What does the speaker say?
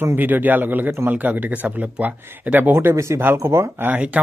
নতুন ভিডিঅ' দিয়াৰ লগে লগে তোমালোকে আগতীয়াকৈ চাবলৈ পোৱা। এতিয়া বহুতে বেছি ভাল খবৰ, শিক্ষা।